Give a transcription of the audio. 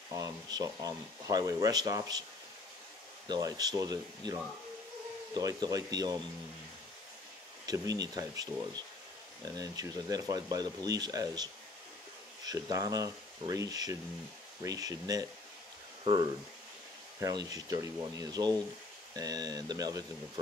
On highway rest stops. They're like stores that, you know, they're like the convenient type stores. And then she was identified by the police as Shadonna Rayshonette Hurd. Apparently she's 31 years old, and the male victim confirmed.